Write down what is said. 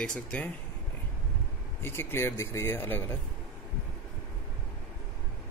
देख सकते हैं एक एक लेयर दिख रही है अलग अलग।